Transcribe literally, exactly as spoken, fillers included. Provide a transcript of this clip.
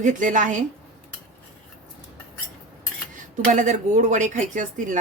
घेतलेला आहे. तुम्हाला जर गोड वडे खायचे असतील ना.